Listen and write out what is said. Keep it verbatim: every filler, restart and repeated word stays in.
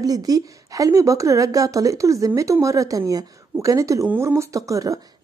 دي حلمي بكر رجع طليقته لذمته مرة تانية وكانت الأمور مستقرة.